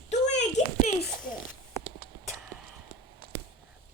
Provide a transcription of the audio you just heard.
Doğuya gitme işte.